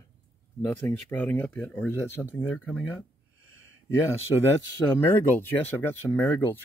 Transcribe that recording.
Nothing sprouting up yet. Or is that something there coming up? Yeah, so that's marigolds. Yes, I've got some marigolds